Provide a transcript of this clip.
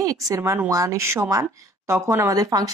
X এর মান ওয়ানের সমান, তখন আমাদের ফাংশন।